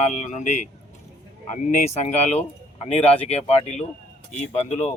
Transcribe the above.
నుండి అన్ని సంఘాలు, అన్ని రాజకీయ పార్టీలు ఈ బంద్లో.